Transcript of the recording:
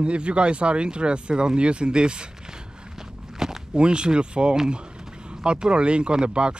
If you guys are interested on using this windshield foam, I'll put a link on the back.